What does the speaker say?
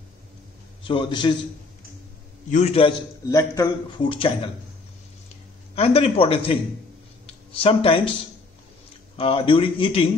So this is used as lateral food channel. Another important thing, sometimes during eating,